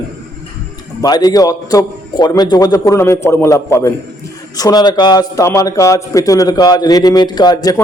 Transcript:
বাইরে গিয়ে অর্থ কর্মের যোগাযোগ করুন, আমি কর্মলাভ পাবেন। সোনার কাজ, তামার কাজ, পেতলের কাজ, রেডিমেড কাজ, যে কোনো।